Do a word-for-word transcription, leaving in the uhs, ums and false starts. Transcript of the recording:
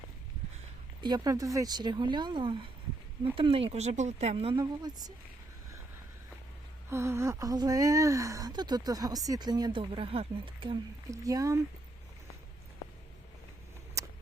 Я, правда, ввечері гуляла, ну, темненько, вже було темно на вулиці. А, але ну, тут освітлення добре, гарне таке. Я.